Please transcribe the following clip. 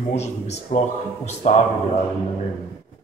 Možnost, da bi sploh ustavili ali ne vem.